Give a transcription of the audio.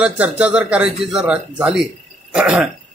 चर्चा जर करायची जर झाली.